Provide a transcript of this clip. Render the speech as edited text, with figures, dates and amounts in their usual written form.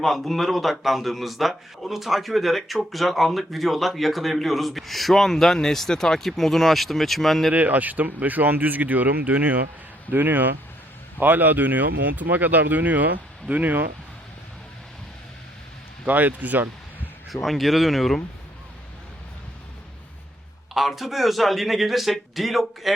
Bunlara odaklandığımızda onu takip ederek çok güzel anlık videolar yakalayabiliyoruz. Şu anda nesne takip modunu açtım ve çimenleri açtım ve şu an düz gidiyorum. Dönüyor, dönüyor. Hala dönüyor. Montuma kadar dönüyor, dönüyor. Gayet güzel. Şu an geri dönüyorum. Artı bir özelliğine gelirsek D-Log.